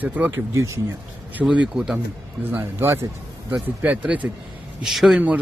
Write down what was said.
Років дівчині, чоловіку там, не знаю, 20, 25, 30. І що він може?